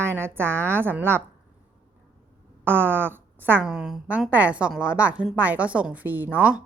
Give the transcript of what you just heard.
นะจ๊ะสำหรับ สั่งตั้งแต่ 200 บาทขึ้นไปก็ส่งฟรีเนาะ